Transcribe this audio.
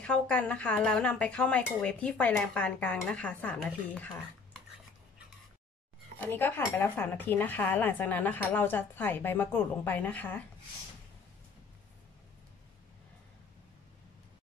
เข้ากันนะคะแล้วนำไปเข้าไมโครเวฟที่ไฟแรงปานกลางนะคะ3นาทีค่ะ ตอนนี้ก็ผ่านไปแล้ว3นาทีนะคะหลังจากนั้นนะคะเราจะใส่ใบมะกรูดลงไปนะคะ